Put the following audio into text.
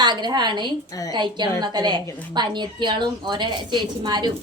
ആഗ്രഹമാണ് കഴിക്കണം എന്നൊക്കെ അല്ലേ? അനിയത്തിയാളും ഓരോ ചേച്ചിമാരും.